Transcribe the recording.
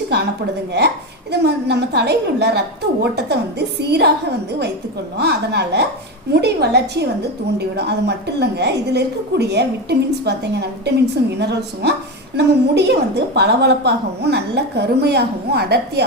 காணப்படுதுங்க. இது நம்ம தலையில் உள்ள ரத்த ஓட்டத்தை வந்து சீராக வந்து வைத்துக்கொள்ளும். அதனால் முடி வளர்ச்சியை வந்து தூண்டிவிடும். அது மட்டும் இல்லைங்க, இதில் இருக்கக்கூடிய விட்டமின்ஸ் பார்த்தீங்கன்னா விட்டமின்ஸும் மினரல்ஸும் நம்ம முடியை வந்து பளபளப்பாகவும் நல்ல கருமையாகவும் அடர்த்தியாகவும்.